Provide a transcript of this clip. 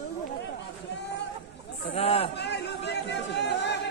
কাকা।